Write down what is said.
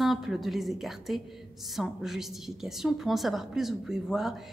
Simple de les écarter sans justification. Pour en savoir plus, vous pouvez voir